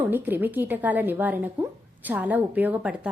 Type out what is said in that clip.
క్రిమికీటకాల నివారణకు చాలా ఉపయోగపడతాయి.